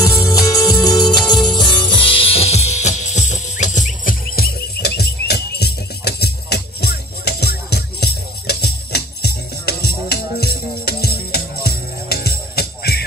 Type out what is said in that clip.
(no speech)